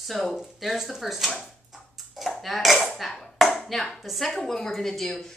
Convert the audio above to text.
So there's the first one. That's that one. Now, the second one we're gonna do